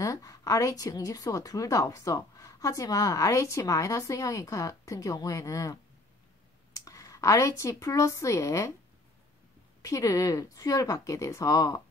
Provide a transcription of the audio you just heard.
RH 응집소가 둘 다 없어. 하지만 RH-형 같은 경우에는 RH 플러스의 피를 수혈받게 돼서.